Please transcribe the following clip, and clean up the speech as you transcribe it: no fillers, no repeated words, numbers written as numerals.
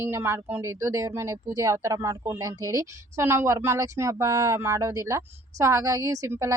ಮಾಡ್ಕೊಂಡಿದ್ದು, ದೇವ್ರ ಮನೆ ಪೂಜೆ ಯಾವ ಥರ ಮಾಡಿಕೊಂಡೆ ಅಂಥೇಳಿ. ಸೊ ನಾವು ವರಮಹಾಲಕ್ಷ್ಮಿ ಹಬ್ಬ ಮಾಡೋದಿಲ್ಲ. ಸೊ ಹಾಗಾಗಿ ಸಿಂಪಲಾಗಿ.